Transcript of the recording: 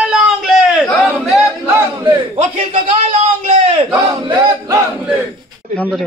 Long live! Long live, long live! Akhil Gogoi long live! Long live, long live!